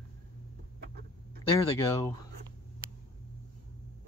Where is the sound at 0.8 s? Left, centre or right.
Right.